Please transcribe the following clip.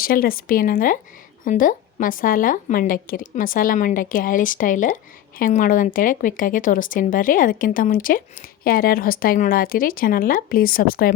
Special recipe ಏನಂದ್ರೆ ಒಂದು ಮಸಾಲ ಮಂಡಕ್ಕಿ ರೀ. ಮಸಾಲ ಮಂಡಕ್ಕಿ ಹಳ್ಳಿ ಸ್ಟೈಲ್ ಹೆಂಗೆ ಮಾಡೋದು ಅಂತೇಳಿ ಕ್ವಿಕ್ಕಾಗಿ ತೋರಿಸ್ತೀನಿ ಬರ್ರಿ. ಅದಕ್ಕಿಂತ ಮುಂಚೆ ಯಾರ್ಯಾರು ಹೊಸದಾಗಿ ನೋಡತ್ತೀರಿ ಚಾನಲ್ನ ಪ್ಲೀಸ್ ಸಬ್ಸ್ಕ್ರೈಬ್.